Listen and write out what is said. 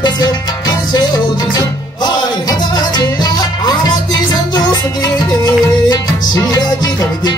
ですよ。感謝おじさん。はい、二十歳が天城三条過ぎて白木が見て。